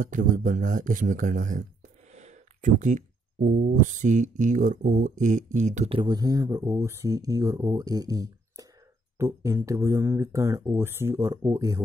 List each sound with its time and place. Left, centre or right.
0.0 s speech: right; by 11.8 s centre